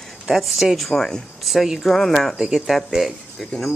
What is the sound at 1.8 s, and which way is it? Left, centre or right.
Speech, centre.